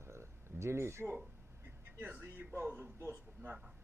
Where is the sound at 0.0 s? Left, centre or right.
Right.